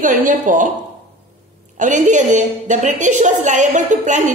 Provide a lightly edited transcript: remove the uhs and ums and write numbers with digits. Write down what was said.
കഴിഞ്ഞപ്പോ അവരെന്ത് ചെയ്തത്? The British was liable to plunge.